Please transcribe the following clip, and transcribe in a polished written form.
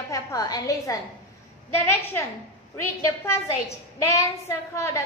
Paper and listen. Direction. Read the passage, then circle the